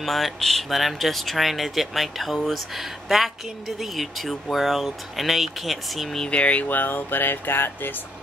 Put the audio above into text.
Much, but I'm just trying to dip my toes back into the YouTube world. I know you can't see me very well, but I've got this